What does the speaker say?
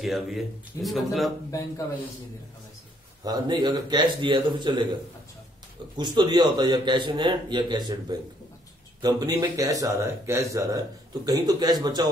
किया अभी है, इसका मतलब बैंक का बैलेंस नहीं दे रखा वैसे। हाँ नहीं, अगर कैश दिया है तो फिर चलेगा। अच्छा, कुछ तो दिया होता है, या cash in hand या cash at bank. Company में कैश आ रहा है, कैश जा रहा है, तो कहीं तो कैश बचा।